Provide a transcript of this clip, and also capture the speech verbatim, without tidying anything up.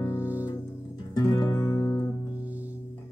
(no speech)